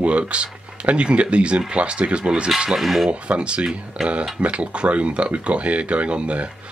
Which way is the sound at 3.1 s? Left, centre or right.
Right.